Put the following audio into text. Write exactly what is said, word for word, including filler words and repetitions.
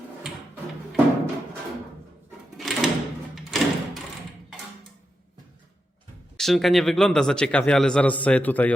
Skrzynka nie wygląda za ciekawie, ale zaraz sobie tutaj